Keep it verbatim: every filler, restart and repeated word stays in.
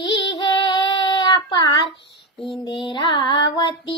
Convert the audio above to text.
है अपार, इंद्रावती।